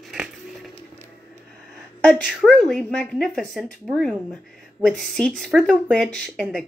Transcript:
A truly magnificent room, with seats for the witch and the